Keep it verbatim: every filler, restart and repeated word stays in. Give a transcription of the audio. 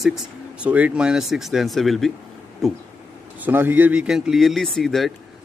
six. So eight minus six, the answer will be two. So now here we can clearly see that.